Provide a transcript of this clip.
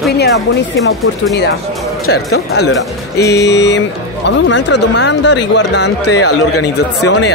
Quindi è una buonissima opportunità. Certo, allora, avevo un'altra domanda riguardante all'organizzazione.